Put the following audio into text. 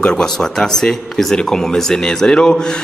Rwa Swatase, twizere ko mumeze neza rero.